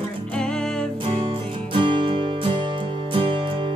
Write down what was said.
Everything.